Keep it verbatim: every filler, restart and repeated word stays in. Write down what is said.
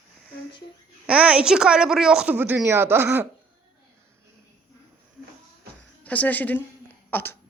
Hə, iki kalibr yoxdur bu dünyada. Səsini eşidin. At.